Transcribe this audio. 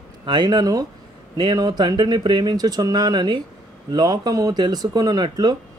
అయినను నేను తండ్రిని ప్రేమించుచున్నానని లోకము తెలుసుకొనున్నట్లు.